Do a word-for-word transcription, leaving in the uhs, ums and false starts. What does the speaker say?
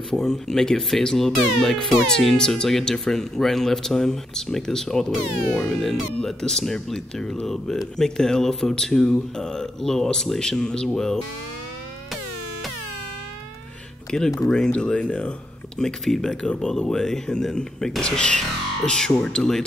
Form. Make it phase a little bit like fourteen, so it's like a different right and left time. Let's make this all the way warm and then let the snare bleed through a little bit. Make the L F O two uh, low oscillation as well. Get a grain delay now. Make feedback up all the way and then make this a, sh a short delay.